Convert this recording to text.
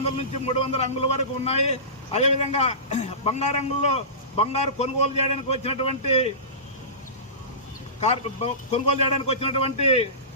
నుంచి 300 అంగుల వరకు ఉన్నాయి. అదేవిధంగా బంగారు అంగుల్లో బంగారు కొనుగోలు చేయడానికి వచ్చినటువంటి.